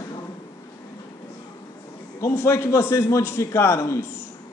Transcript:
Como foi que vocês modificaram isso?